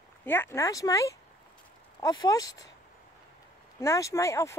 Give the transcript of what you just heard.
Ja, naast mij. Alvast. Naast mij alvast.